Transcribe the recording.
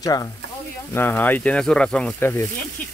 Obvio. Ajá, ahí tiene su razón usted, fíjese.